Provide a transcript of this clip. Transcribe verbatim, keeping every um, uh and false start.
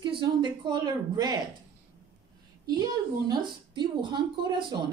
Que son de color red. Y algunas dibujan corazones.